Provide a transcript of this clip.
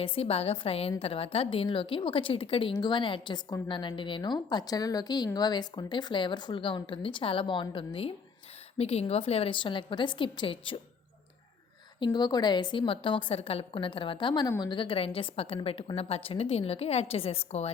వేసి బాగా ఫ్రై అయిన తర్వాత దీనిలోకి ఒక చిటికెడు ఇంగువని యాడ్ చేసుకుంటున్నానండి నేను. పచ్చళ్ళలోకి ఇంగువ వేసుకుంటే ఫ్లేవర్ఫుల్గా ఉంటుంది, చాలా బాగుంటుంది. మీకు ఇంగువ ఫ్లేవర్ ఇష్టం లేకపోతే స్కిప్ చేయొచ్చు. ఇంగువ కూడా వేసి మొత్తం ఒకసారి కలుపుకున్న తర్వాత మనం ముందుగా గ్రైండ్ చేసి పక్కన పెట్టుకున్న పచ్చడిని దీనిలోకి యాడ్ చేసేసుకోవాలి.